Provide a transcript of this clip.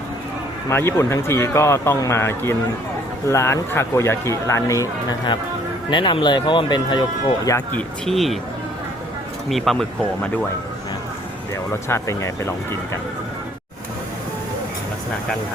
มาญี่ปุ่นทั้งทีก็ต้องมากินร้านทาโกยากิร้านนี้นะครับ แนะนำเลยเพราะว่ามันเป็นทาโกยากิที่ มีปลาหมึกโผล่มาด้วยนะเดี๋ยวรสชาติเป็นไงไปลองกินกัน ลักษณะการ